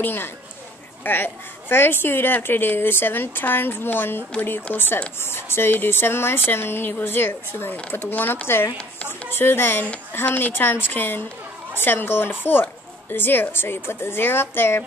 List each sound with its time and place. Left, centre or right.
0.0 s a woman's voice: left